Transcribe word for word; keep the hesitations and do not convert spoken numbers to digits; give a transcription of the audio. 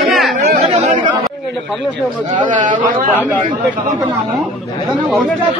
పెట్టుకుంటున్నాము. ఏదైనా వస్తే.